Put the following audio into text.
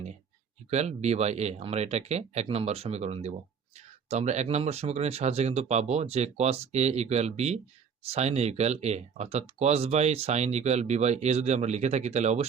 A equal B by A। আমরা এটাকে 1 নম্বর সমীকরণ দিব। তো আমরা 1 নম্বর সমীকরণের সাহায্যে কিন্তু পাবো যে cos A equal B, sine A equal A। অর্থাৎ cos by sine equal B by A যদি আমরা লিখে থাকি, তাহলে অবশ্যই।